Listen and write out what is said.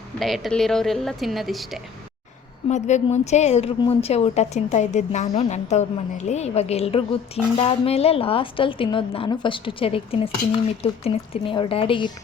ಡಯಟಲ್ಲಿರೋರೆಲ್ಲ ತಿನ್ನೋದಿಷ್ಟೇ. ಮದುವೆಗೆ ಮುಂಚೆ ಎಲ್ರಿಗೂ ಮುಂಚೆ ಊಟ ತಿಂತಾ ಇದ್ದಿದ್ದು ನಾನು ನನ್ನ ತವ್ರ ಮನೇಲಿ. ಇವಾಗ ಎಲ್ರಿಗೂ ತಿಂದಾದಮೇಲೆ ಲಾಸ್ಟಲ್ಲಿ ತಿನ್ನೋದು ನಾನು. ಫಸ್ಟು ಚೆರಿಗೆ ತಿನ್ನಿಸ್ತೀನಿ, ಮಿತ್ತುಗೆ ತಿನ್ನಿಸ್ತೀನಿ, ಅವ್ರ ಡ್ಯಾಡಿಗೆ.